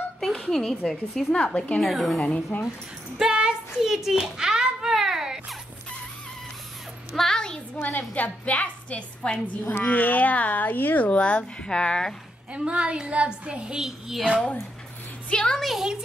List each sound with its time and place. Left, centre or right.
0.2 s speech: centre
1.8 s a woman's voice: centre
2.2 s speech: left
3.2 s a sound: centre
7.2 s a sound: centre
8.1 s a woman's voice: left
11.1 s speech: centre
12.5 s speech: centre
15.2 s speech: centre
15.6 s a woman's voice: centre